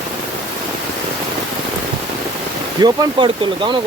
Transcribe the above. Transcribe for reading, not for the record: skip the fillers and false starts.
ह्यो पण पडतो, जाऊ नको.